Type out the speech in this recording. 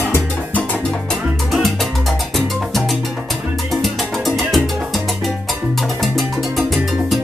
Manitas de piedra.